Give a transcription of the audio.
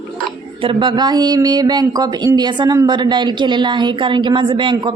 तर बघा, ही मी bank of इंडियाचा नंबर डायल केलेला आहे, कारण की माझं बँक ऑफ